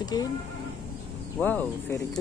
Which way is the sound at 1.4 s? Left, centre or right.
Centre.